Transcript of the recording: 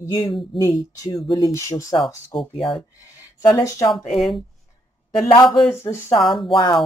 You need to release yourself, Scorpio. So let's jump in. The Lovers, the Sun. Wow.